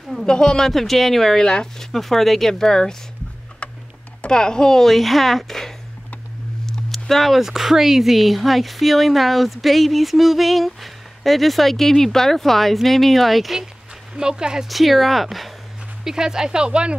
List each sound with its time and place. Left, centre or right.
0.3 s speech: centre
1.4 s speech: centre
1.9 s speech: centre
4.3 s speech: centre
14.1 s speech: right
14.7 s speech: centre
16.0 s speech: centre